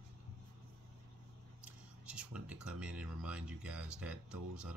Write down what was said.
Just wanted to come in and remind you guys that those are